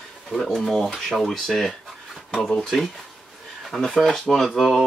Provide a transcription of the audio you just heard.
A little more, shall we say, novelty. And the first one of